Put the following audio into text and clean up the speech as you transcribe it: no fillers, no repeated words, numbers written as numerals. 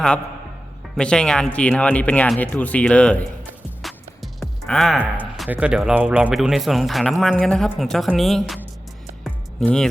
ครับ ไม่ใช่งานจีนนะครับอันนี้เป็นงาน H2C เลย แล้วก็เดี๋ยวเราลองไปดูในส่วนของถังน้ำมันกันนะครับ ของเจ้าคันนี้ นี่